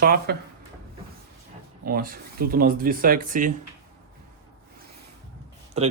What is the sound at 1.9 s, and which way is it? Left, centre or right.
Speech, right.